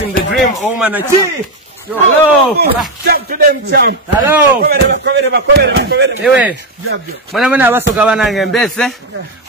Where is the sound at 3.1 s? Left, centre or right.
Right.